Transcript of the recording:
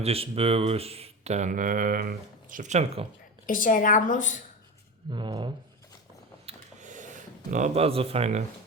Gdzieś był już ten Szewczenko. Jeszcze Ramos. No. No, bardzo fajny.